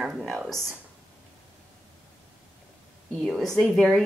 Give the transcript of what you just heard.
Of the nose. This is a very